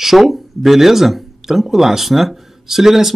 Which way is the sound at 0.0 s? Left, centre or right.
Centre.